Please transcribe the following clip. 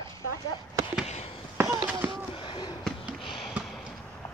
Back up.